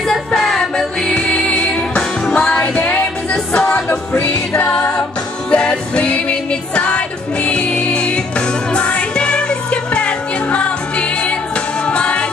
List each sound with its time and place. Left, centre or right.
0.1 s music: centre; by 4.9 s left
5.5 s music: left